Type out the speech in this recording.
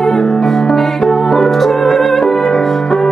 They look to him.